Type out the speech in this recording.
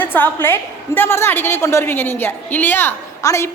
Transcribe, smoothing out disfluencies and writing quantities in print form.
Chocolate இந்த மாதிரி தான் அடிக்கடி கொண்டு வருவீங்க நீங்கள், இல்லையா? ஆனால்.